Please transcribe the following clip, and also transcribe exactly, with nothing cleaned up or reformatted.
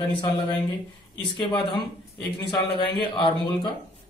का निशान लगाएंगे। इसके बाद हम एक निशान लगाएंगे आर्मोल का।